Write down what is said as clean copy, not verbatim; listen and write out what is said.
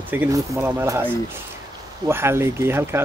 Tegin idinku malaa meelahaas. Waxaa laygeeyey halkaas.